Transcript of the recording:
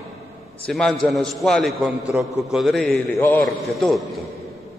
Si mangiano squali contro coccodrilli, orche, tutto.